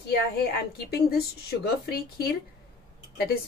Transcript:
किया है। I am keeping this sugar free kheer, that is.